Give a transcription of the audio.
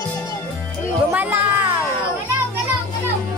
Gumalaw! Galaw, galaw, galaw.